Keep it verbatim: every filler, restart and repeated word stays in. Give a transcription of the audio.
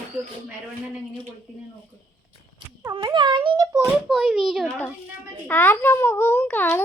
മേരവണ്ണൻ എങ്ങനെയാ പൊളിക്കുന്നേ നോക്ക്. അമ്മ, ഞാനിനി പോയി പോയി വീഴും കേട്ടോ. ആരുടെ മുഖവും കാണും.